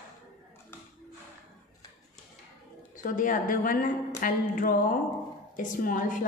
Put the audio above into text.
So the other one, I'll draw a small flower.